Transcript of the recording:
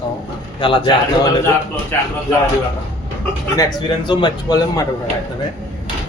ఎలా జారుతున్నాం అనేది దీని ఎక్స్పీరియన్స్ మర్చిపోలేము మాట అయితే.